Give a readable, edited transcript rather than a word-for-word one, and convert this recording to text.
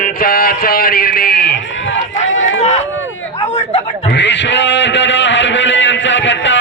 पंचाचा निर्णय. विश्वास दादा हरगोले यांचा पट्टा.